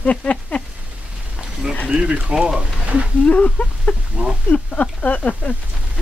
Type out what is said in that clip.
Let me record. No. No.